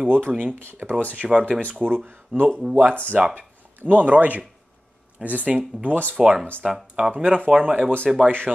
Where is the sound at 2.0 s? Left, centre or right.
Right.